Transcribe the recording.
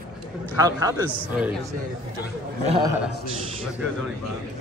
How does Hey. Look good, don't he, Bob?